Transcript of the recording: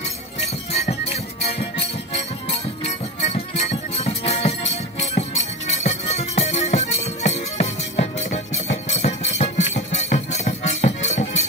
(no speech)